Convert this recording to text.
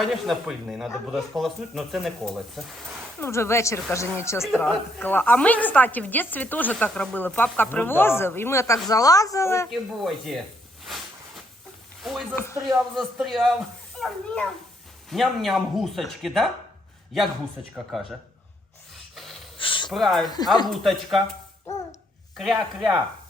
Звісно, пильний, треба буде сполоснути, але це не колеться. Ну, вже вечір, каже, нічого страшного. А ми, кстати, в дитинстві теж так робили. Папка Ну привозив, і ми так залазили. Ой, ти бозі. Ой, застряв, застряв. Ням-ням, гусочки, да? Як гусочка каже? Правильно. А вуточка? Кря-кря.